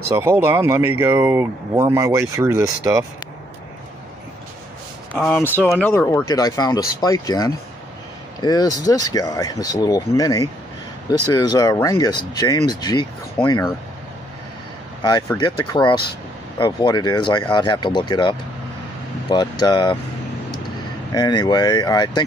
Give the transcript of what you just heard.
So hold on, let me go worm my way through this stuff. So another orchid I found a spike in is this guy, this little mini. This is Rangis James G. Coiner. I forget the cross of what it is. I'd have to look it up. But anyway, I think